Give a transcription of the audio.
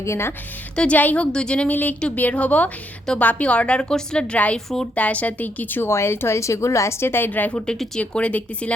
না। তো যাই হোক, দুজনে মিলে একটু বের হব। তো বাপি অর্ডার করছিল ড্রাই ফ্রুট, তার সাথে কিছু অয়েল টয়েল সেগুলো আসছে, তাই ড্রাই ফ্রুটটা একটু চেক করে দেখতেছিলাম।